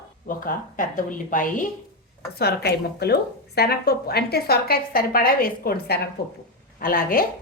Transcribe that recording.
ఒక పెద్ద ఉల్లిపాయ, సొరకాయ ముక్కలు, శనగపప్పు అంటే సొరకాయకి సరిపడా వేసుకోండి శనగపప్పు. అలాగే.